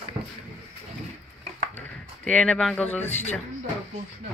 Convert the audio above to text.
Diğerine ben gazoz içeceğim.